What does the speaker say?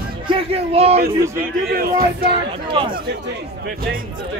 Kick it long, you can give it right back to us. 15. 15.